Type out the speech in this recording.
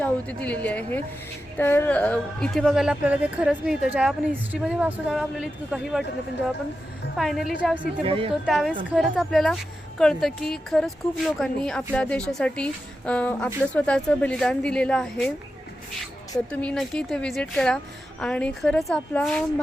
आहुती दिलेली आहे. तर इथे बघायला आपल्याला ते खरंच मिळतं. ज्या आपण हिस्ट्रीमध्ये वाचतो त्यावेळी आपल्याला इतकं काही वाटत नाही, पण जेव्हा आपण फायनली ज्यावेळेस इथे बघतो त्यावेळेस खरंच आपल्याला कळतं की खरंच खूप लोकांनी आपल्या देशासाठी आपलं स्वतःचं बलिदान दिलेलं आहे. तर तुम्ही नक्की इथे व्हिजिट करा आणि खरंच आपला.